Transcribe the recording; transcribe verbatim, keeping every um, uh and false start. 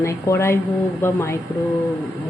কড়াই হোক বা মাইক্রো।